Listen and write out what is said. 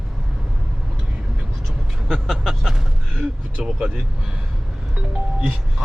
어떻게 연비 9.5km. 9.5까지? 네. 이.